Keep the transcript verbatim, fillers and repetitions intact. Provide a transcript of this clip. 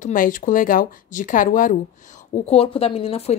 Médico Legal de Caruaru. O corpo da menina foi